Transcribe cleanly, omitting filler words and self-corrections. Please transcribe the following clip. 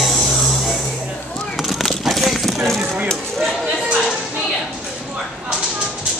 I can't secure these wheels. This way. Mia, more.